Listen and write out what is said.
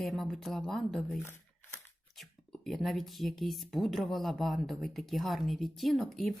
Мабуть, лавандовий, чи навіть якийсь пудрово-лавандовий, такий гарний відтінок. І